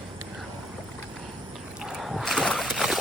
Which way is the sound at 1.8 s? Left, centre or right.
Centre.